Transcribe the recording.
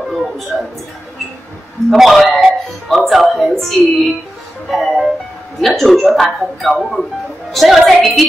我都好想即刻去做。咁我就係好似而家做咗大概9個月咁，所以我真係 BB。